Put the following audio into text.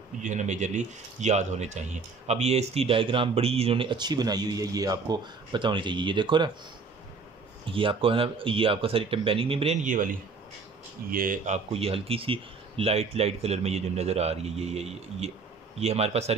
जो है ना मेजरली याद होने चाहिए। अब ये इसकी डायग्राम बड़ी इन्होंने अच्छी बनाई हुई है, ये आपको पता होनी चाहिए। ये देखो ना, ये आपको है ना, ये आपका सारी टिम्पेनिक मेम्ब्रेन, ये वाली, ये आपको ये हल्की सी light light colour में ये जो नज़र आ रही है, ये हमारे पास सारी।